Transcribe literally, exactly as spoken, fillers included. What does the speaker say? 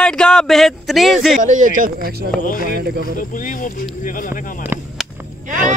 का बेहतरीन सी। ये extra cover point cover.